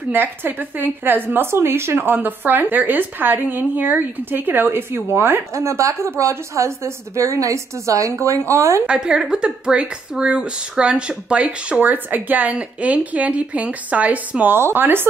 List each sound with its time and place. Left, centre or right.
0.1 s a woman's voice: right
2.1 s a woman's voice: right
5.5 s a woman's voice: right
8.8 s speech: centre
14.6 s a woman's voice: right